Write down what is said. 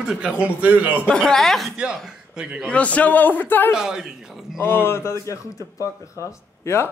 Ik krijg €100. Echt? Ja. Ik denk, oh, Je was zo overtuigd? Ja, ik denk, je gaat het nooit. Oh, dat had ik jou goed te pakken, gast. Ja?